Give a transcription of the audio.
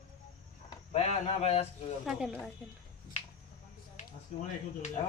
ভাইয়া না ভাই, আজকে চলে যাবো। রাখেন রাখেন। আজকে মানে এখন চলে।